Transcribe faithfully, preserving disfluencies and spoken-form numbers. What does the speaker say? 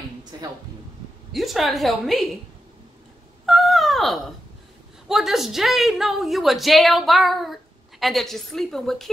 To help you. You trying to help me? Oh. Well, does Jay know you a jailbird and that you're sleeping with kids?